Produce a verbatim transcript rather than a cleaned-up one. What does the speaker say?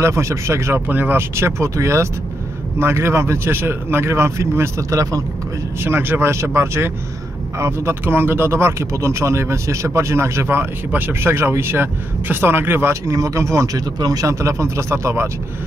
Telefon się przegrzał, ponieważ ciepło tu jest. Nagrywam, więc jeszcze, nagrywam film, więc ten telefon się nagrzewa jeszcze bardziej. A w dodatku mam go do ładowarki podłączony, więc jeszcze bardziej nagrzewa i chyba się przegrzał i się przestał nagrywać i nie mogłem włączyć. Dopiero musiałem telefon zrestartować.